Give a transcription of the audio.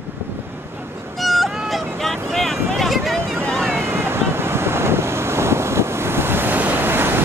Ya fue afuera.